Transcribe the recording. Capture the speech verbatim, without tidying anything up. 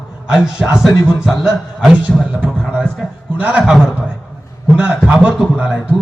आयुष्य असं निघून चाललं, आयुष्यभर लपून राहणार आहेस काय? कुणाला घाबरतोय? कुणाला घाबरतो? कुणाला आहे तू?